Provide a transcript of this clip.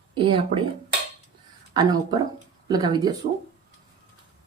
એ આપણે આના ઉપર લગાવી દઈશું.